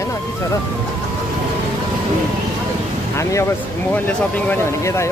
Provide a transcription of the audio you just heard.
होइन के छ र? हामी अब मोहनले सपिङ गर्ने भनेको यता हो।